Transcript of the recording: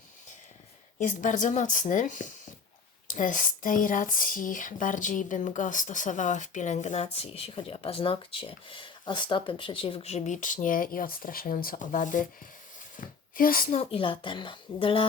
Jest bardzo mocny. Z tej racji bardziej bym go stosowała w pielęgnacji, jeśli chodzi o paznokcie, o stopy przeciwgrzybicznie i odstraszająco owady wiosną i latem. Dla